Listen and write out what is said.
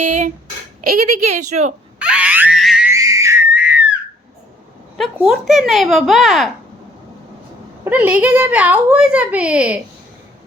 এদিকে এসো। ওটা করতে নেই বাবা, ওটা লেগে যাবে, আউ হয়ে যাবে।